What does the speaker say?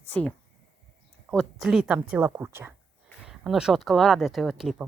Ці. От тлі там ціла куча. Воно що от колоради, то й от тлі.